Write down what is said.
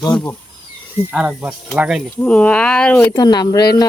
ধরবো আর একবার লাগাইলে। আর ওই তো নামরে না।